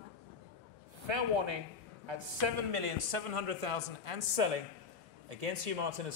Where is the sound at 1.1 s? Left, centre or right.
Right.